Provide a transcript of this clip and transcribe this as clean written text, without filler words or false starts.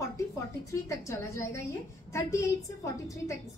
40 43 तक चला जाएगा ये, 38 से 43 तक।